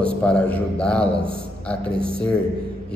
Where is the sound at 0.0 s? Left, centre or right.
Centre.